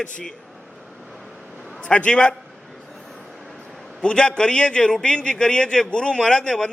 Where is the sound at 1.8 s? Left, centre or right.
Left.